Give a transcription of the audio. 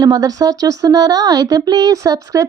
మొదటిసారి చూస్తున్నారా? అయితే ప్లీజ్ సబ్స్క్రైబ్.